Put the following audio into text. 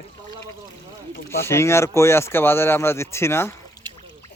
শিং আর কই আজকে বাজারে আমরা দিচ্ছি না।